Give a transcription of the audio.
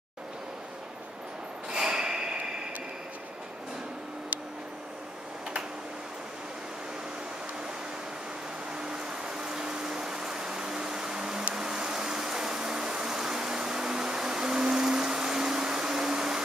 (no speech)